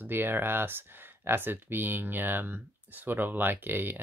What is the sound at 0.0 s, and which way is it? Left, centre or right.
Speech, right.